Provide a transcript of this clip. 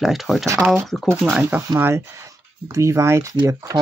Vielleicht heute auch. Wir gucken einfach mal, wie weit wir kommen.